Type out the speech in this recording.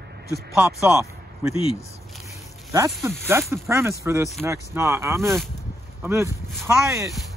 Just pops off with ease. That's the premise for this next knot. I'm gonna tie it.